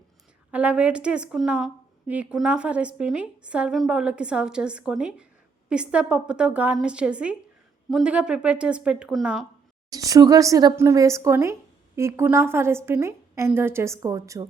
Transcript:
అలా వేడి చేసుకున్న ఈ కునాఫా రెసిపీని సర్వింగ్ బౌల్లోకి సర్వ్ చేసుకొని పిస్తా పప్పుతో గార్నిష్ చేసి ముందుగా ప్రిపేర్ చేసి పెట్టుకున్న షుగర్ సిరప్ను వేసుకొని ఈ కునాఫా రెసిపీని ఎంజాయ్ చేసుకోవచ్చు.